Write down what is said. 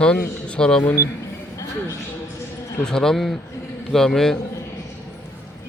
사람은 두 사람, 그 다음에.